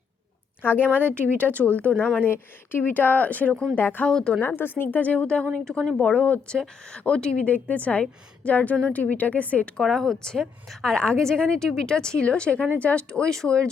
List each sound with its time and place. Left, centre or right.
0.6 s a woman's voice: left
0.9 s speech: right
1.5 s speech: left
2.3 s speech: left
4.0 s speech: centre
4.4 s speech: left
5.5 s speech: centre
6.1 s speech: left
6.5 s speech: centre
7.4 s speech: left
9.8 s a woman's voice: centre
10.9 s speech: centre